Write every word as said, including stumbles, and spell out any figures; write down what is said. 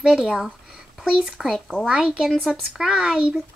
Video. Please click like and subscribe.